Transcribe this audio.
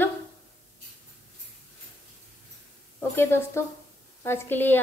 Okay दोस्तों, आज के लिए।